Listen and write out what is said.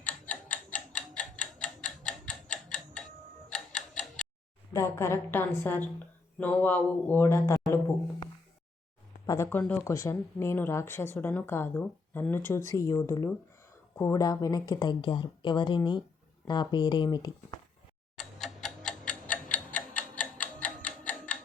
The correct answer నోవాహు ఓడ తలుపు. 11వ question, నేను రాక్షసుడను కాదు, నన్ను చూసి యోధులు కూడా వెనక్కి తగ్గారు. ఎవరిని? నా పేరేమిటి?